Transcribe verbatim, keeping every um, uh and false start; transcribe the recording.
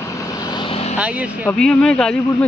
आइए, अभी हमें गाजीपुर में।